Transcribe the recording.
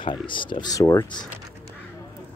Heist of sorts.